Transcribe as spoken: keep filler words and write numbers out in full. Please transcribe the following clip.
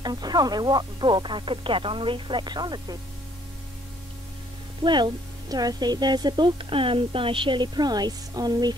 And tell me what book I could get on reflexology. Well, Dorothy, there's a book um, by Shirley Price on